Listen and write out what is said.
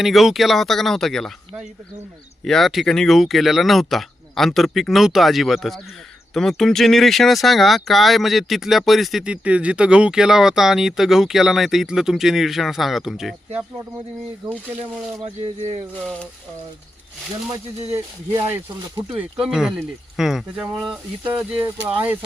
आणि गहू केला होता का नव्हता केला? नाही, इथं गहू नाही. या ठिकाणी गहू केलेला नव्हता, आंतरपीक नव्हतं अजिबातच. अजिबात. तर मग तुमचे निरीक्षण सांगा, काय म्हणजे तिथल्या परिस्थितीत ते जिथं गहू केला होता आणि इथं गहू केला नाही, तर इथलं तुमचे निरीक्षण सांगा तुमचे. त्या प्लॉटमध्ये मी गहू केल्यामुळं माझे जे जन्माचे जे जे हे आहे समजा फुटवे कमी झालेले, त्याच्यामुळं इथं जे आहे.